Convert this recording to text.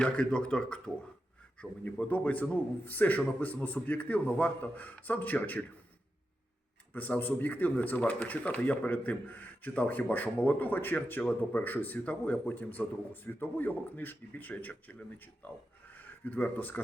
Як і доктор Хто, що мені подобається. Ну, все, що написано суб'єктивно, варто. Сам Черчилль писав суб'єктивно, і це варто читати. Я перед тим читав хіба що молодого Черчилля до Першої світової, а потім за Другу світову його книжки. Більше я Черчилля не читав. Відверто скажу.